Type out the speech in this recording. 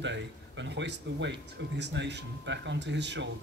Day and hoist the weight of his nation back onto his shoulders.